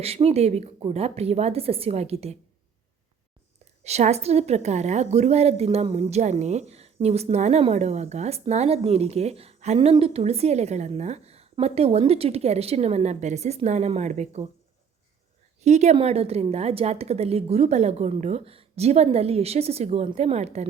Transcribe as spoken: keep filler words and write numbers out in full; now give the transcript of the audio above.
ಲಕ್ಷ್ಮೀ ದೇವಿಗೂ ಕೂಡ ಪ್ರಿಯವಾದ ಸಸ್ಯವಾಗಿದೆ. ಶಾಸ್ತ್ರದ ಪ್ರಕಾರ ಗುರುವಾರ ದಿನ ಮುಂಜಾನೆ ನೀವು ಸ್ನಾನ ಮಾಡುವಾಗ ಸ್ನಾನದ ನೀರಿಗೆ ಹನ್ನೊಂದು ತುಳಸಿ ಎಲೆಗಳನ್ನು ಮತ್ತು ಒಂದು ಚಿಟಿಕೆ ಅರಿಶಿನವನ್ನು ಬೆರೆಸಿ ಸ್ನಾನ ಮಾಡಬೇಕು. ಹೀಗೆ ಮಾಡೋದ್ರಿಂದ ಜಾತಕದಲ್ಲಿ ಗುರು ಬಲಗೊಂಡು ಜೀವನದಲ್ಲಿ ಯಶಸ್ಸು ಸಿಗುವಂತೆ ಮಾಡ್ತಾನೆ.